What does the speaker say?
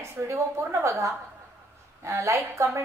Video पूर्ण बघा, like, comment.